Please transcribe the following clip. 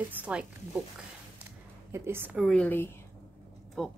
It's like book. It is really book.